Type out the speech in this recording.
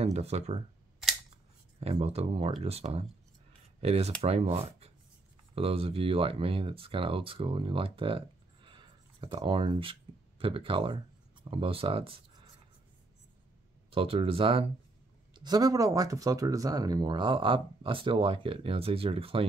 And a flipper. And both of them work just fine. It is a Framelock. For those of you like me that's kind of old school and you like that. Got the orange pivot collar on both sides. Flow-through design. Some people don't like the flow-through design anymore. I still like it. You know, it's easier to clean.